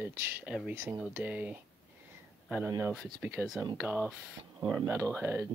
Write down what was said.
Every single day. I don't know if it's because I'm goth or a metalhead.